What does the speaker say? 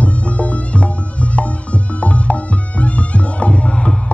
(no speech)